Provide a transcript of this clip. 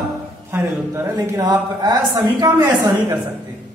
Final उत्तर है, लेकिन आप असमीका में ऐसा नहीं कर सकते।